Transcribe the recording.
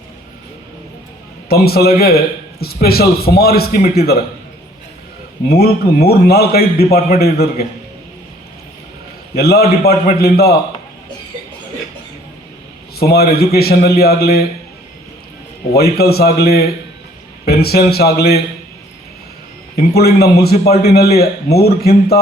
ತಮ್ಮ ಸಲಗೆ ಸ್ಪೆಷಲ್ ಸುಮಾರು ಸ್ಕೀಮ್ ಇಟ್ಟಿದ್ದಾರೆ. ಮೂರು ಮೂರು ನಾಲ್ಕೈದು ಡಿಪಾರ್ಟ್ಮೆಂಟ್ ಇದ್ದವ್ರಿಗೆ ಎಲ್ಲ ಡಿಪಾರ್ಟ್ಮೆಂಟ್ಲಿಂದ ಸುಮಾರು ಎಜುಕೇಷನ್ನಲ್ಲಿ ಆಗಲಿ, ವೆಹಿಕಲ್ಸ್ ಆಗಲಿ, ಪೆನ್ಷನ್ಸ್ ಆಗಲಿ, ಇನ್ಕ್ಲೂಡಿಂಗ್ ನಮ್ಮ ಮುನ್ಸಿಪಾಲ್ಟಿನಲ್ಲಿ ಮೂರ್ಕ್ಕಿಂತ.